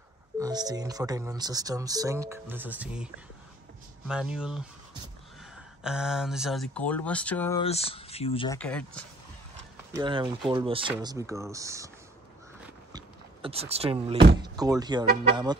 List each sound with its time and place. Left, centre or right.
0.4 s speech: centre
4.1 s speech: centre
5.9 s speech: centre
7.6 s speech: left
8.5 s speech: centre
9.9 s speech: centre
12.9 s a sound: right
14.4 s speech: centre